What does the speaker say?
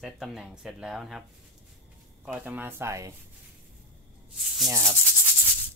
เซตตำแหน่งเสร็จแล้วนะครับ ก็จะมาใส่ เนี่ยครับ